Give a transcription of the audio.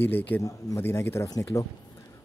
लेके मदीना की तरफ निकलो।